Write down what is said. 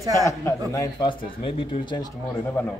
The 9 fastest. Maybe it will change tomorrow. You never know.